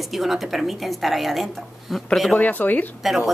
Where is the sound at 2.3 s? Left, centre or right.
Left.